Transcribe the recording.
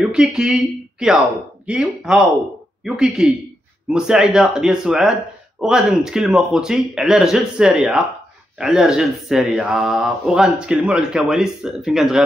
يوكيكي كياو كيو هاو يوكيكي المساعدة ديال سعاد. وغادي نتكلموا اخوتي على رجل السريعة، على رجل السريعة، وغنتكلموا على الكواليس فين كانت.